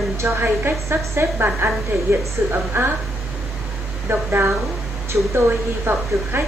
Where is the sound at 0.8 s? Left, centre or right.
Right.